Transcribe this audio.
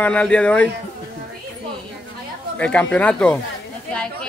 Ganar el día de hoy? El campeonato.